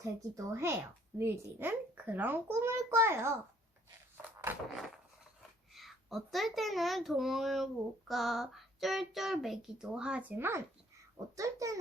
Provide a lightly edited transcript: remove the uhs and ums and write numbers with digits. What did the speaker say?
되기도 해요. 윌리는 그런 꿈을 꿔요. 어떨 때는 도망을 못 가 쫄쫄매기도 하지만 어떨 때는